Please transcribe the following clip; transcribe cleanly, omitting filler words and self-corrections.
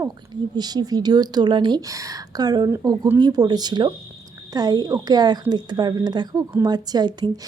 ওকে নিয়ে বেশি ভিডিও তোলা নেই, কারণ ও ঘুমিয়ে পড়েছিল, তাই ওকে আর এখন দেখতে পারবে না। দেখো ঘুমাচ্ছে I think.